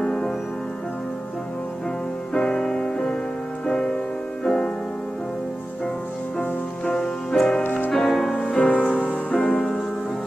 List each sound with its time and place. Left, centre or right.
0.0 s music: centre
2.3 s music: centre
6.9 s music: centre
8.4 s music: centre